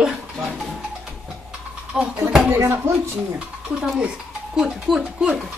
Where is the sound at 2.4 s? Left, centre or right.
Right.